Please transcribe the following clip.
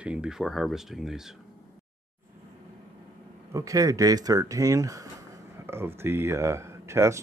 Before harvesting these. Okay, day 13 of the test.